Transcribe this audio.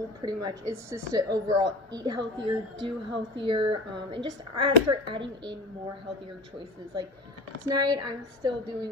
Pretty much it's just to overall eat healthier, do healthier, and just start adding in more healthier choices. Like tonight I'm still doing